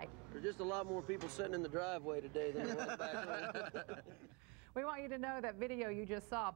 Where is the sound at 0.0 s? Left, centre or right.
Centre.